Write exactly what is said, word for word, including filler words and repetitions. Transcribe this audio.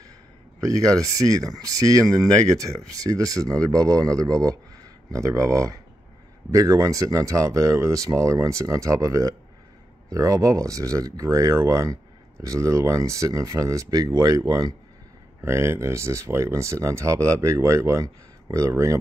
But you gotta see them. See in the negative. See, this is another bubble, another bubble, another bubble. Bigger one sitting on top of it with a smaller one sitting on top of it. They're all bubbles. There's a grayer one. There's a little one sitting in front of this big white one, right? There's this white one sitting on top of that big white one with a ring of